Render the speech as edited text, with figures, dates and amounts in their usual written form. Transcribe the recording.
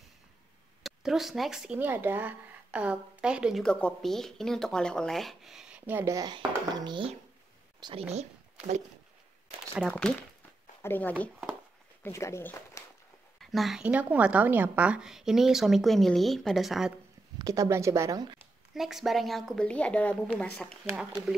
Terus next ini ada teh dan juga kopi. Ini untuk oleh-oleh. Ini ada yang ini, terus ada ini, balik. Terus ada kopi, ada ini lagi, dan juga ada ini. Nah, ini aku nggak tahu ini apa. Ini suamiku yang milih pada saat kita belanja bareng. Next barang yang aku beli adalah bumbu masak yang aku beli.